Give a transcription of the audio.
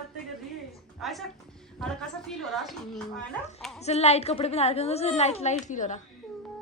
बातें कर रही है। ऐसा हल्का सा फील हो रहा है ना। जैसे लाइट कपड़े पहना रखे हैं तो light light feel हो रहा।